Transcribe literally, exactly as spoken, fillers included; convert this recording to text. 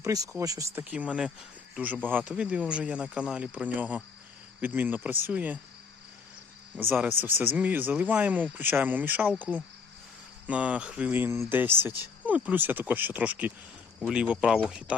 Оприскувач ось такий в мене, дуже багато відео вже є на каналі про нього. Відмінно працює. Зараз це все заливаємо, включаємо мішалку на хвилин десять. Ну і плюс я також ще трошки вліво-право хитаю.